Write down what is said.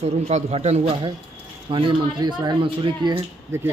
Showroom का उद्घाटन हुआ है, माननीय मंत्री इस्माइल मंसूरी किए हैं। देखिए।